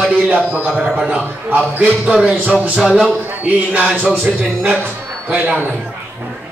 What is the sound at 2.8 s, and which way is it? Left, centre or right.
Speech, centre.